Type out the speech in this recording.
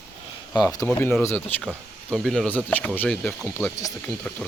А, автомобільна розеточка. Автомобільна розеточка вже йде в комплекті з таким тракторцем.